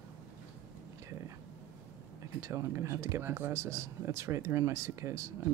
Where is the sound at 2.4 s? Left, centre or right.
Right.